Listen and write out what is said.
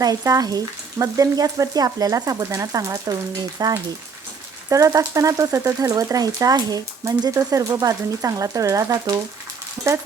करायचा आहे. मध्यम गॅसवरती आपल्याला साबुदाणा चांगला तळून घ्यायचा आहे. तळत असताना तो सतत हलवत राहायचा आहे, म्हणजे तो सर्व बाजूनी चांगला तळला जातो. तसेच.